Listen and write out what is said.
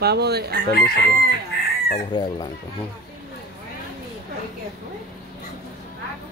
Pavo de, ajá. Pelusa blanco. Pavo real blanco. Ajá.